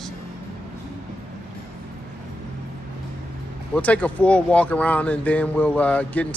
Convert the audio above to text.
We'll take a full walk around and then we'll get into